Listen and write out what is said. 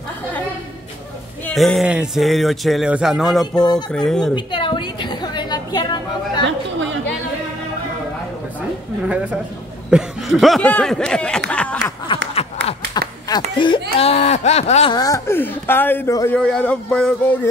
En serio, Chele, o sea, no lo puedo creer. Júpiter ahorita, en la Tierra no está. Ya estuvo, ya. Pues sí, no es. Ay, no, yo ya no puedo con